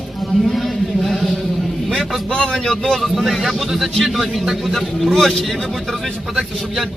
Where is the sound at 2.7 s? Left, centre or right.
Left.